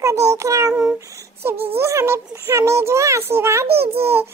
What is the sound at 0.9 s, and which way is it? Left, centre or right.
A child's voice, right.